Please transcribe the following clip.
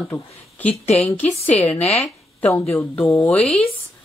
Que tem que ser, né? Então, deu 2.